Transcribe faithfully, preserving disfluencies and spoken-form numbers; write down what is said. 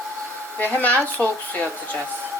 Ve hemen soğuk suya atacağız.